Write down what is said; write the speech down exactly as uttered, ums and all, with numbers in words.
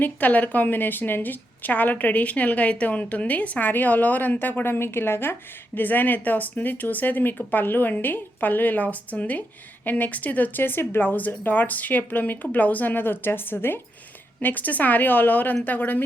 Colour combination అండి, చాలా ట్రెడిషనల్గా అయితే ఉంటుంది. శారీ ఆల్ ఓవర్ అంతా కూడా మీకు ఇలాగా డిజైన్ అయితే వస్తుంది. చూసేది మీకు పళ్ళు అండి, పళ్ళు ఇలా వస్తుంది. అండ్ నెక్స్ట్ ఇది వచ్చేసి బ్లౌజ్, డాట్స్ షేప్లో మీకు బ్లౌజ్ అన్నది వచ్చేస్తుంది. Next sari all over అంతా కూడా మీకు.